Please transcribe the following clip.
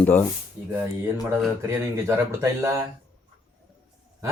ಈಗ ಏನು ಮಾಡೋದು ಕರಿಯ, ನಿಂಗೆ ಜ್ವರ ಬಿಡ್ತಾ ಇಲ್ಲ.